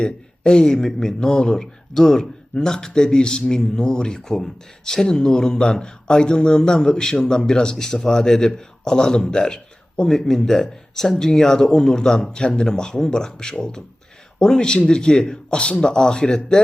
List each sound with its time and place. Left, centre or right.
0.0 s a man's voice: centre